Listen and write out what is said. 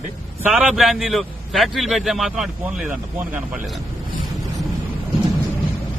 సారా బ్రాందీలు ఫ్యాక్టరీలు పెడితే మాత్రం అటు ఫోన్ లేదంట, ఫోన్ కనపడలేదంట.